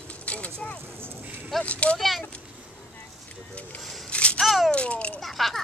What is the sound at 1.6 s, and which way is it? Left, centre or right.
Speech, left.